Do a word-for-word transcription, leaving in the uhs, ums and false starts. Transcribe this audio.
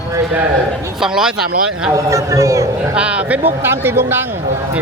สองร้อยสามร้อยฮะ อ่าเฟซบุ๊กตามติดวงดัง